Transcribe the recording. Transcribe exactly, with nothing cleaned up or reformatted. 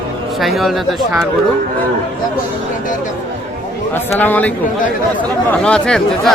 শাহিওয়াল জাতের ষাঁড় গরু। আসসালামু আলাইকুম, ভালো আছেন চাচা?